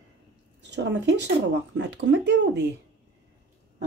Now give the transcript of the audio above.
شفتوا راه ما كاينش الرواق، ما عندكم ما ديروا به.